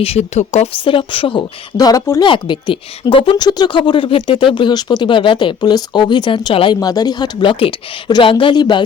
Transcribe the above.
নিষিদ্ধ cough syrup সহ ধরা পড়ল এক ব্যক্তি। গোপন সূত্রে খবরের ভিত্তিতে বৃহস্পতিবার রাতে পুলিশ অভিযান চালায় মাদারিহাট ব্লকের রাঙ্গালি।